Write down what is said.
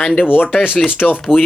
And voters list of.